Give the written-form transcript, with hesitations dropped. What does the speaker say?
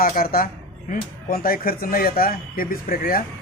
करता, कोणताही खर्च न येता हे बीज प्रक्रिया.